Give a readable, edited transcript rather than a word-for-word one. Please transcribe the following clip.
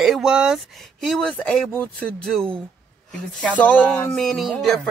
It was, he was able to do so many different.